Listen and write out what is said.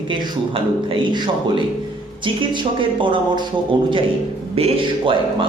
শুভানুধ্যায়ী সকলে। চিকিৎসকের পরামর্শ অনুযায়ী বেশ কয়েক মাস।